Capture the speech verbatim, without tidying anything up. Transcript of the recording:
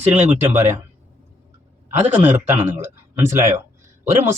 മുസ്ലിങ്ങളെ കുറ്റം പറയാം. അതൊക്കെ നിർത്തണം നിങ്ങൾ, മനസ്സിലായോ? ഒരു.